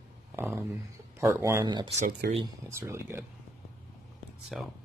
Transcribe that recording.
Part 1, episode 3, it's really good. So.